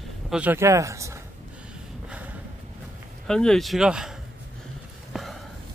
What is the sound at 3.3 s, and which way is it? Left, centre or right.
Speech, centre.